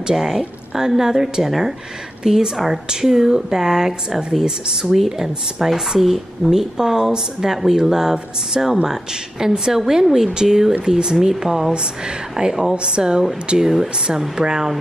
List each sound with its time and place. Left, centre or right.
0.0 s speech: centre
6.5 s speech: centre
11.7 s a woman's voice: centre